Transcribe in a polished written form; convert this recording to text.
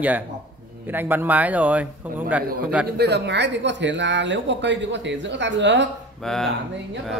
Nhỉ? Cái anh bắn mái rồi, không đặt. Nhưng bây giờ mái thì có thể là nếu có cây thì có thể dỡ ra được. Vâng.